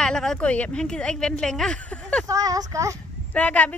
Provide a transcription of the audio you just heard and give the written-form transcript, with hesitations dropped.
Er allerede gået hjem. Han gider ikke vente længere. Det forstår jeg også godt. Hver gang vi